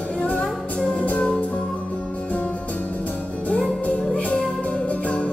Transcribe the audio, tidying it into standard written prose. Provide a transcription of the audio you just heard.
Right to the top. Can you hear me?